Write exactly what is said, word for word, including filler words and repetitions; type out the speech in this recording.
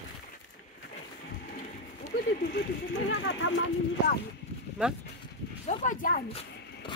Ukuti dubu dubu mwana katamani ndani. Ma? Zoko jani.